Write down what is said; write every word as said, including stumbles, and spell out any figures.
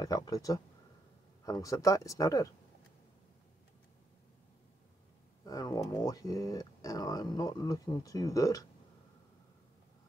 Calculator. Having said that, it's now dead. And one more here, and I'm not looking too good.